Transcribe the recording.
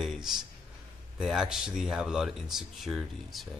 They actually have a lot of insecurities, right?